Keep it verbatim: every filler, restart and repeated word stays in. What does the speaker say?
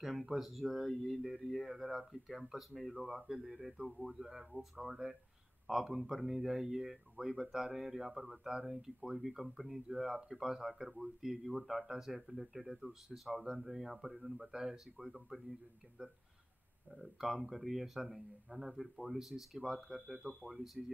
Campus जो है यही ले रही है। अगर आपकी कैंपस में ये लोग आके ले रहे हैं तो वो जो है वो फ्रॉड है, आप उन पर नहीं जाए, ये वही बता रहे हैं। और यहाँ पर बता रहे हैं कि कोई भी कंपनी जो है आपके पास आकर बोलती है कि वो टाटा से एफिलेटेड है तो उससे सावधान रहें। यहाँ पर इन्होंने बताया ऐसी कोई कंपनी है जो इनके अंदर काम कर रही है, ऐसा नहीं है, है ना। फिर पॉलिसीज़ की बात करते हैं तो पॉलिसीज़।